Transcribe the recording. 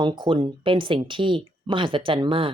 ของคุณเป็นสิ่งที่มหัศจรรย์มาก